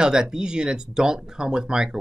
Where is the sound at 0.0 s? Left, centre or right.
Centre.